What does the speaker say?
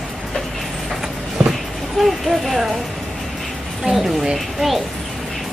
I can do it. Can do it. Wait.